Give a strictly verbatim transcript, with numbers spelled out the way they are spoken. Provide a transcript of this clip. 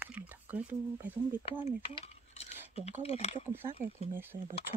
그래도 배송비 포함해서 원가보다 조금 싸게 구매했어요. 몇천.